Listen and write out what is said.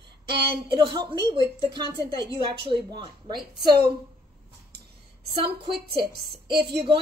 And it'll help me with the content that you actually want, right? So some quick tips. If you're going